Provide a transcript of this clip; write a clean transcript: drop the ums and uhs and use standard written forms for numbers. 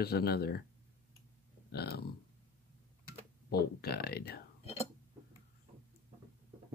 Here's another bolt guide.